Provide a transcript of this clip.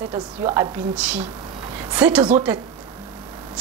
Sai ta siyo abinci, sai ta zo ta.